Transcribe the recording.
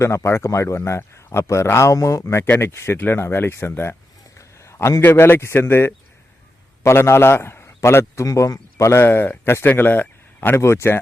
நான் பழக்கமாயிடுவேன்னு. அப்போ Ramu mechanic shuttle நான் வேலைக்கு சேர்ந்தேன். அங்கே வேலைக்கு சேர்ந்து பல நாளாக பல துன்பம் பல கஷ்டங்களை அனுபவித்தேன்.